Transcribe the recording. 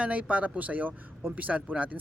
Nanay, para po sa iyo. Umpisahan po natin.